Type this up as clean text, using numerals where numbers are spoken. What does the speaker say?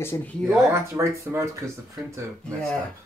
Hero. Yeah, I had to write them out because the printer messed up.